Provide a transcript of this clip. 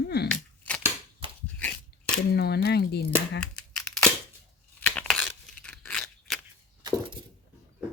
เป็นนอนั่งดินนะคะ